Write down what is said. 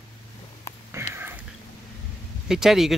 Hey Teddy, you